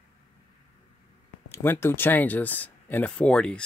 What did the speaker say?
Went through changes in the 40s.